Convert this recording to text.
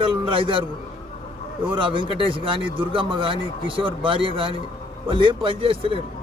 ఉన్నారు 5-6. ఎవరు ఆ వెంకటేష్ కానీ, దుర్గమ్మ కానీ, కిషోర్ భార్య కానీ వాళ్ళు ఏం పని చేస్తలేరు.